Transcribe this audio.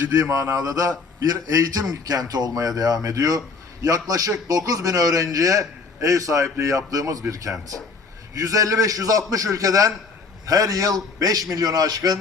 Ciddi manada da bir eğitim kenti olmaya devam ediyor. Yaklaşık 9000 öğrenciye ev sahipliği yaptığımız bir kent. 155-160 ülkeden her yıl 5 milyonu aşkın.